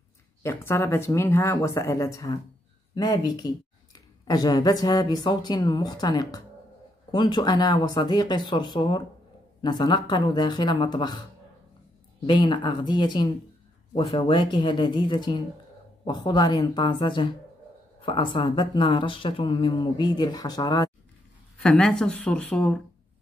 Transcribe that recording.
اقتربت منها وسألتها: ما بك؟ أجابتها بصوت مختنق: كنت أنا وصديقي الصرصور نتنقل داخل مطبخ بين أغذية وفواكه لذيذة وخضر طازجة، فأصابتنا رشة من مبيد الحشرات فمات الصرصور.